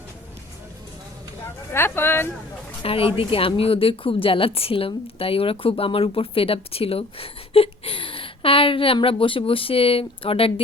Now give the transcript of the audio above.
রাফান। আর এইদিকে আমি ওদের খুব জ্বালাচ্ছিলাম, তাই ওরা খুব আমার উপর ফেড আপ ছিল। আর আমরা বসে বসে অর্ডার।